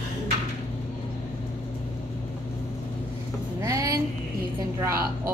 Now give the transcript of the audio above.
And then you can draw